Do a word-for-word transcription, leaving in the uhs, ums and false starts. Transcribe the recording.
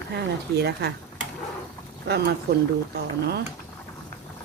ห้านาทีแล้วค่ะ ก็มาคนดูต่อเนาะ